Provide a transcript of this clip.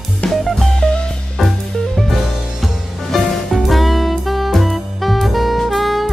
(no speech)